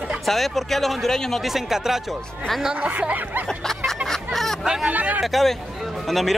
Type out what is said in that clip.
¿Sabes por qué a los hondureños nos dicen catrachos? Ah, no, no sé. Acá ve. Cuando mira.